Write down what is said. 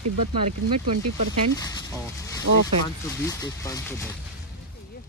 Tibet market में 20% of है। 520, एक 510।